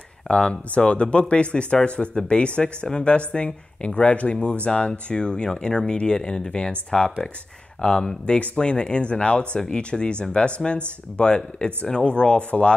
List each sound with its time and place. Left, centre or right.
0.3 s speech: left